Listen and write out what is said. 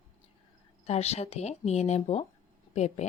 তার সাথে নিয়ে নেব পেঁপে।